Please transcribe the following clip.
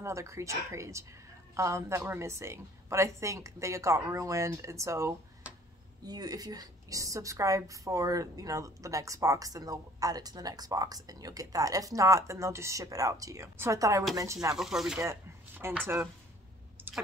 Another creature page that we're missing, but I think they got ruined, and so if you subscribe for, you know, the next box, then they'll add it to the next box and you'll get that. If not, then they'll just ship it out to you. So I thought I would mention that before we get into